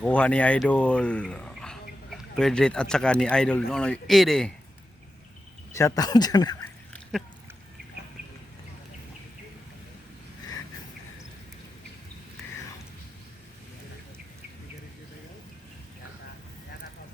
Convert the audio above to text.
Kuha ni Idol Pedrit at saka ni Idol Nonoy Ede. Shout out dyan.